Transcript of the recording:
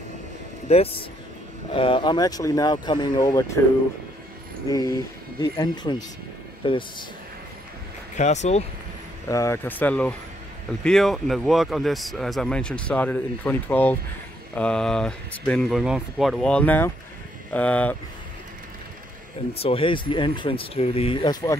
This, I'm actually now coming over to the entrance to this castle, Castello del Pio. And the work on this, as I mentioned, started in 2012. It's been going on for quite a while now. And so here's the entrance to the,